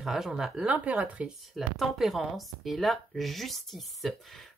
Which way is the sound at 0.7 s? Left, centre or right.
Right.